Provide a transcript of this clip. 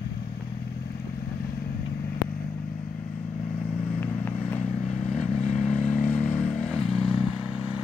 (no speech)